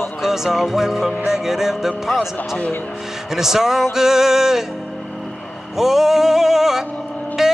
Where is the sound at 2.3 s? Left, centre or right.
Left.